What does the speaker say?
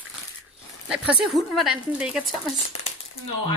Nej, prøv at se hunden, hvordan den ligger, Thomas. Nå.